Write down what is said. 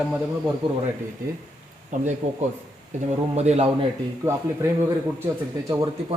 त्यामध्ये पण भरपूर व्हरायटी येते. समजा फोकस त्याच्यामुळे रूममध्ये लावण्यासाठी किंवा आपले फ्रेम वगैरे कुठची असेल त्याच्यावरती पण.